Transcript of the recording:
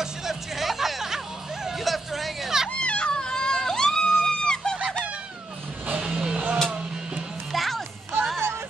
She left you hanging. You left her hanging. That was fun.